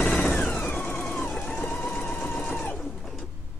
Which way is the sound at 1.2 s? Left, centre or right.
Left.